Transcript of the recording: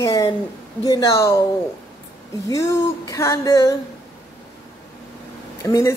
And, you know, you kind of, I mean,